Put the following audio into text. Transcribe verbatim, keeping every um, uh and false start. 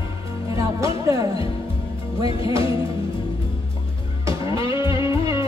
And I wonder, where can he be?